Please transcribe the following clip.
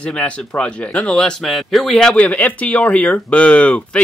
Massive project. Nonetheless, man, here we have FTR here. Boo.